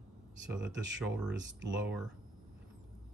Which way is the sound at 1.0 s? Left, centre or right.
Centre.